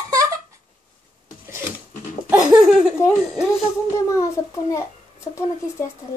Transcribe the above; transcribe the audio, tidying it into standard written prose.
Trebuie să pun pe mama să pună chestia asta.